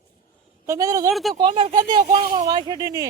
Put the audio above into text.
તો મિત્રો, ઝડપથી કોમેન્ટ કરી દો કોણ કોણ વાછરડીની.